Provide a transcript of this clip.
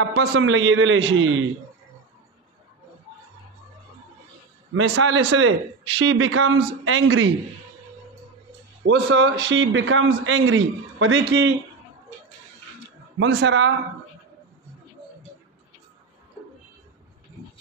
پس هم لګېدلی شي. مثال یې څه دی؟ She becomes angry. اوس she becomes angry په دې کې موږ سره.